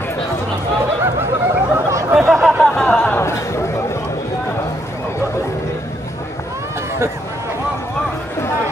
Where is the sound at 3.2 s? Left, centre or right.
Left.